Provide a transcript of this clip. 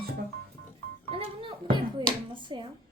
Bak. Anne, bunu buraya koyalım masaya.